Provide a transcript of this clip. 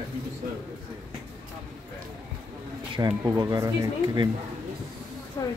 Shampoo वगैरह है, cream.